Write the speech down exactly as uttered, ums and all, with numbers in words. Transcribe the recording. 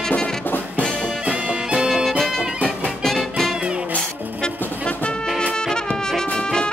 (no speech)